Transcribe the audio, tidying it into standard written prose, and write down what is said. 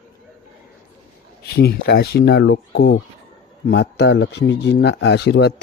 સિંહ રાશિના લોકો માતા લક્ષ્મીજીના આશીર્વાદથી.